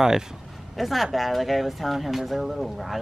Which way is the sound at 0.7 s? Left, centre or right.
Centre.